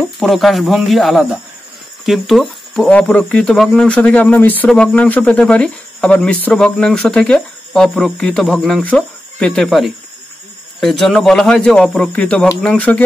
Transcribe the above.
প্রকাশভঙ্গি আলাদা। কিন্তু অপ্রকৃত ভগ্নাংশ থেকে আমরা মিশ্র ভগ্নাংশ পেতে পারি, আবার মিশ্র ভগ্নাংশ থেকে অপ্রকৃত ভগ্নাংশ পেতে পারি। এর জন্য বলা হয় যে অপ্রকৃত ভগ্নাংশকে